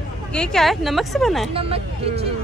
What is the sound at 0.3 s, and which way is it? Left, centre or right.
A woman's voice, centre.